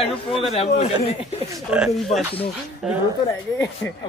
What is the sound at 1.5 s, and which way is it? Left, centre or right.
Speech, centre.